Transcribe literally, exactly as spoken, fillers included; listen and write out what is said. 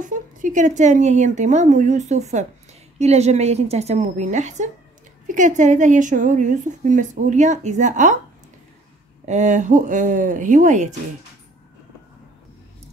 الفكرة الثانية هي انضمام يوسف إلى جمعية تهتم بالنحت. الفكرة الثالثة هي شعور يوسف بالمسؤولية إزاء هوايته.